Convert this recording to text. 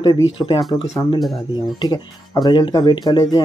पे 20 रुपये आप लोग के सामने लगा दिया हूँ, ठीक है। अब रिजल्ट का वेट कर लेते हैं।